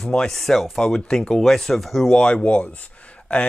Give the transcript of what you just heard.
Myself. I would think less of who I was.